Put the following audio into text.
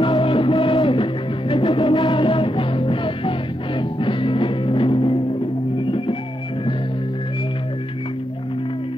It doesn't matter.